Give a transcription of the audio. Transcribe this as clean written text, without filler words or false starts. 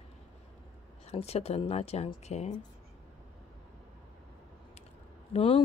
상처 더 나지 않게. 너무.